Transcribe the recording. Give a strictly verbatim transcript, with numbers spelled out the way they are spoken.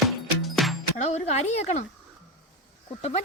എടാ, ഒരു കാര്യം കേൾക്കണം. കുട്ടപ്പൻ.